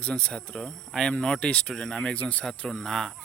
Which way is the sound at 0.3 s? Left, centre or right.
Centre.